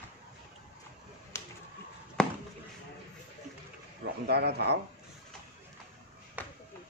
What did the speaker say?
Rộng tay ra Thảo.